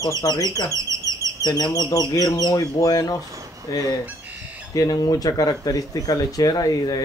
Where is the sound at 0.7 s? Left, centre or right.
Right.